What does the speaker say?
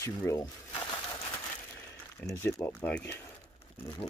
Roll in a Ziploc bag, and there's